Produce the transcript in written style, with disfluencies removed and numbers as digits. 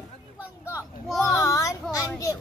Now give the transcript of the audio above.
Everyone got one, and it